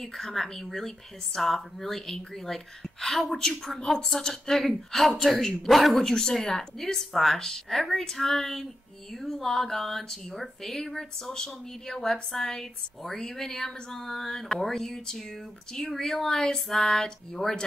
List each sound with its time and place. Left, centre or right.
0.0 s speech: centre
6.0 s speech: centre